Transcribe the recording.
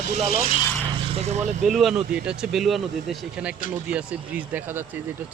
আবুল আলম, এটাকে বলে বেলুয়া নদী। এটা হচ্ছে বেলুয়া নদী। দেশ এখানে একটা নদী আছে, ব্রিজ দেখা যাচ্ছে, যে এটা হচ্ছে।